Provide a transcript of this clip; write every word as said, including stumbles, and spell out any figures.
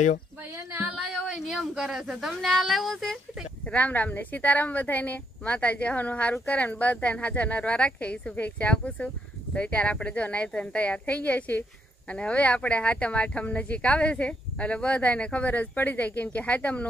ભાઈ એને આ લાયો હોય ને એમ કરે છે, તમને આ લાવ્યો છે. રામ રામ ને સીતારામ બધાને. માતાજી હનું સારું કરે ને બધાને હાજર નરવા રાખે એ શુભેચ્છા આપું છું. તો અત્યારે આપણે જો નાઈ ધોઈને તૈયાર થઈ ગયા છીએ અને હવે આપણે હાતમ આઠમ નજીક આવે છે એટલે બધાને ખબર જ પડી જાય, કેમ કે હાતમનું.